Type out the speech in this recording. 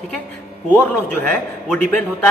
ठीक है, core loss जो है वो डिपेंड होता